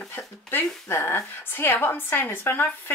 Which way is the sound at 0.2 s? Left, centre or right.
Left.